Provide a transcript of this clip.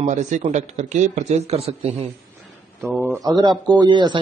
हमारे से कॉन्टेक्ट करके परचेज कर सकते हैं। तो अगर आपको ये।